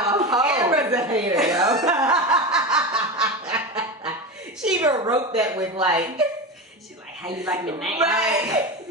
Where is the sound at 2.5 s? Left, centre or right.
Centre.